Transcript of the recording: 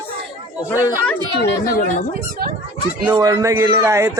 किती वरनं गेला ना तो? तिथनं वरनं गेलेला आहे.